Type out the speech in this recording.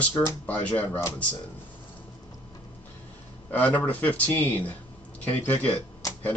Brisker, Bijan Robinson. Number to 15, Kenny Pickett,